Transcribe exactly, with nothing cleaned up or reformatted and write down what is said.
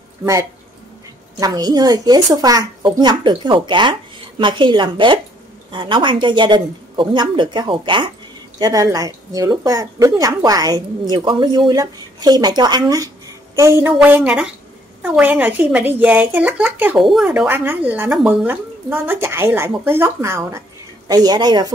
Mệt nằm nghỉ ngơi ghế sofa cũng ngắm được cái hồ cá, mà khi làm bếp à, nấu ăn cho gia đình cũng ngắm được cái hồ cá. Cho nên là nhiều lúc đứng ngắm hoài, nhiều con nó vui lắm. Khi mà cho ăn á, cái nó quen rồi đó, nó quen rồi, khi mà đi về cái lắc lắc cái hũ đồ ăn á là nó mừng lắm, nó nó chạy lại một cái góc nào đó. Tại vì ở đây là.